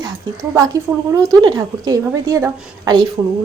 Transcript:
থাকি। তো বাকি ফুলগুলোও তুলে ঠাকুরকে এইভাবে দিয়ে দাও। আর এই ফুলগুলো।